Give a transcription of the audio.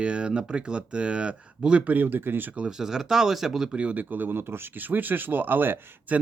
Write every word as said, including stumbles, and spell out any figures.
Наприклад, е, були періоди, звісно, коли все згорталося, були періоди, коли воно трошечки швидше йшло, але це.